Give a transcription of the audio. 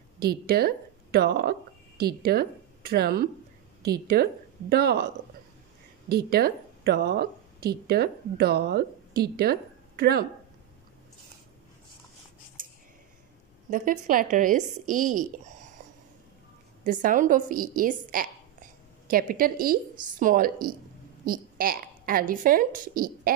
D, dog, D, drum, D, doll. D, dog, D, doll, D, drum. The fifth letter is E. The sound of E is A. Capital E, small e. E, A, elephant, E,